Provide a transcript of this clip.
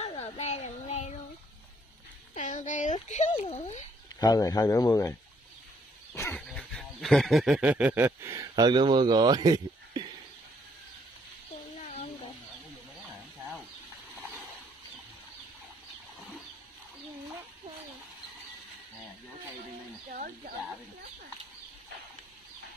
Rồi ba lần đây luôn. Thằng đây có tiếng nữa. Hơn rồi, hơn nửa mương rồi. Hơn nửa mương rồi. Nè, vô cây đi nè. Chỗ.